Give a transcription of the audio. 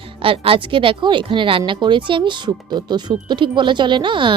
আর আজকে দেখো এখানে রান্না করেছি আমি শুক্তো। তো শুক্তো ঠিক বলা চলে না,